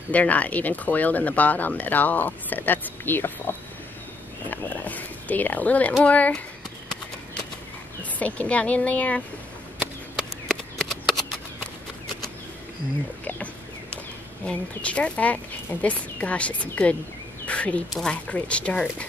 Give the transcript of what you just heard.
They're not even coiled in the bottom at all, so that's beautiful. And I'm gonna dig it out a little bit more. Sinking down in there. There we go. And put your dirt back. And this, gosh, it's a good, pretty black, rich dirt.